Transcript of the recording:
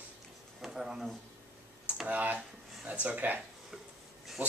What if I don't know? That's okay. We'll